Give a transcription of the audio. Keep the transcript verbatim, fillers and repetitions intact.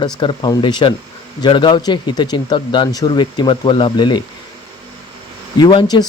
Adaskar foundation जळगावचे हितचिंतक, दानशूर व्यक्तिमत्व लाभलेले युवांचे.